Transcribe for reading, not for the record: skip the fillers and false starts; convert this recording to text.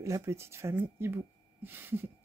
La petite famille hibou.